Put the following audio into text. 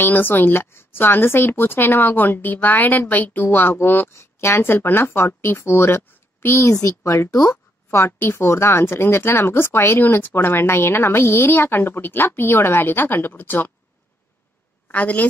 மைனஸும் இல்லை. ஸோ அந்த சைடு போச்சுன்னா என்னவாகும்? Divided by 2 ஆகும். கேன்சல் பண்ணால் 44. P is equal to 44 தான் ஆன்சர். இந்த இடத்துல நமக்கு ஸ்கொயர் யூனிட்ஸ் போட வேண்டாம், ஏன்னா நம்ம ஏரியா கண்டுபிடிக்கலாம், பியோட வேல்யூ தான் கண்டுபிடிச்சோம். அதுலேயே.